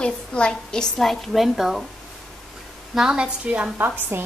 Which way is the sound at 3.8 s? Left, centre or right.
Right.